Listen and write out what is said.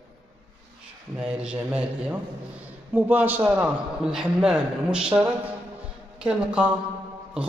شوف معايا الجمالية. مباشرة من الحمام المشترك كنلقى.